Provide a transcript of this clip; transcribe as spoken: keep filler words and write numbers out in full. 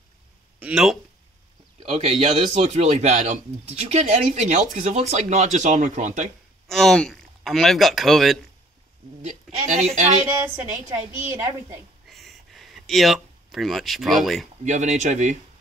Nope. Okay, yeah, this looks really bad. Um, did you get anything else? Because it looks like not just Omicron thing. Um, I might have got COVID. And any, hepatitis any... and H I V and everything. Yep, pretty much, probably. You have, you have an H I V?